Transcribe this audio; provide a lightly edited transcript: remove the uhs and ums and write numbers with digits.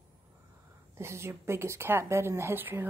This is your biggest cat bed in the history of the